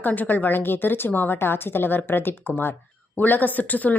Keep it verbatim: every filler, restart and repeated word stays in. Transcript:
கன்றுகள் வழங்கிய திருச்சி மாவட்ட ஆட்சித்தலைவர் பிரதீப் குமார். உலக சுற்றுச்சூழல்.